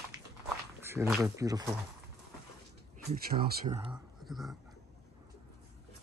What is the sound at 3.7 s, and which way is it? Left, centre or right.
Speech, centre.